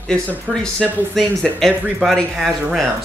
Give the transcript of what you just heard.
Is some pretty simple things that everybody has around.